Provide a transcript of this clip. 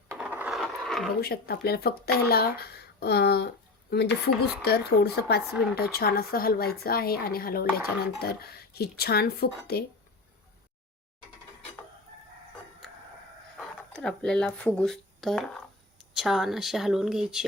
बघू शकता आपल्याला फक्त ह्याला म्हणजे फुगूस तर थोडंसं 5 मिनटं छान असं हलवायचं आहे आणि हलवल्याच्या नंतर ही छान फुगते. तर आपल्याला फुगूस तर छान अशी हलवून घ्यायची.